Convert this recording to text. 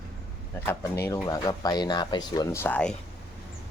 นะครับ วันนี้ลุงหวางก็ไปนาไปสวนสาย